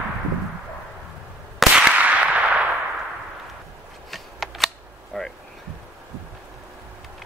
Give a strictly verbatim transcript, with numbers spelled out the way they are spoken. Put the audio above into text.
All right.